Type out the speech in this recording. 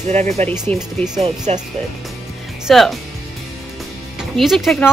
That everybody seems to be so obsessed with. So, music technology.